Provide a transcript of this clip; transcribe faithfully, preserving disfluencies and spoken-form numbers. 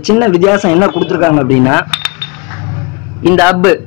சின்ன வித்தியாசம் என்ன கொடுத்துருக்காங்க அப்படின்னா, இந்த ஹப்பு.